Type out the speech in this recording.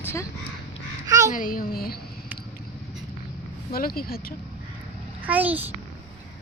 আচ্ছা, আর এই মেয়ে, বলো কি খাচ্ছ? হলিস।